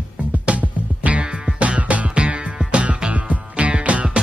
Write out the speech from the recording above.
(no speech)